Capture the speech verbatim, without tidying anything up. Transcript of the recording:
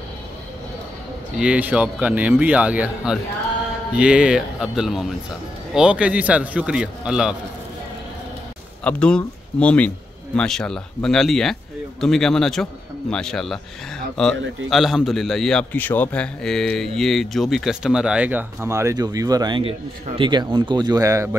ये शॉप का नेम भी आ गया और ये अब्दुल मोमिन साहब। ओके जी सर, शुक्रिया, अल्लाह हाफिज़। अब्दुल मोमिन माशाल्लाह बंगाली है, तुम ही কেমন আছো? माशाल्लाह, अल्हम्दुलिल्लाह। ये आपकी शॉप है, ये जो भी कस्टमर आएगा, हमारे जो व्यूअर आएंगे, ठीक है, उनको जो है।